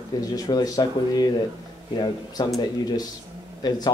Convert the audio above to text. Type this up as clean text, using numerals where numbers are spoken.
Has just really stuck with you that, you know, something that you just, it's